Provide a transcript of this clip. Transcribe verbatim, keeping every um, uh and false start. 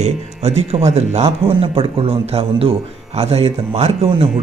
ಅಧಿಕವಾದ ಲಾಭವನ್ನು ಪಡ್ಕೊಳ್ಳುವಂಥ ಒಂದು ಆದಾಯದ ಮಾರ್ಗವನ್ನು.